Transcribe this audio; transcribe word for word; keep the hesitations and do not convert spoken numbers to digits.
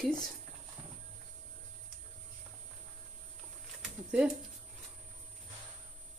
كيس.